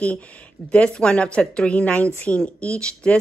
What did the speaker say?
This went up to $3.19 each.